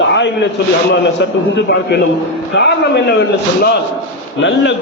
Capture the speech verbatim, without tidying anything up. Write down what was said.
ஆய்விலே சொல்லி அம்மா சற்று சிந்தித்து பார்க்க வேண்டும். காரணம் என்னவென்று சொன்னால், நல்ல.